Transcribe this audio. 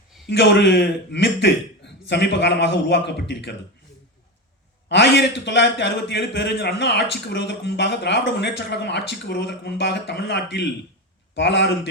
இங்க ஒரு மித்து சமீப காலமாக உருவாக்கப்பட்டிருக்கிறது. 1967 பேரறிஞர் அண்ணா ஆட்சிக்கு வருவதற்கு முன்பாக, திராவிட முன்னேற்ற கழகம் ஆட்சிக்கு வருவதற்கு முன்பாக தமிழ்நாட்டில் பாலாறும்.